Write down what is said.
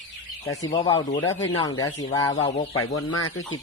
แต่สิบ่เว้าดูเด้อพี่น้องเดี๋ยวสิว่าเว้าวกไปวนมาคือคลิป